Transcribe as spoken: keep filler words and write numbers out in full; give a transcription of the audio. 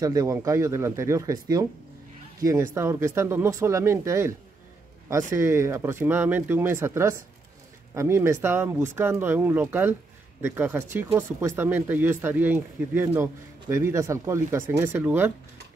De Huancayo de la anterior gestión, quien está orquestando no solamente a él. Hace aproximadamente un mes atrás, a mí me estaban buscando en un local de Cajas Chicos, supuestamente yo estaría ingiriendo bebidas alcohólicas en ese lugar.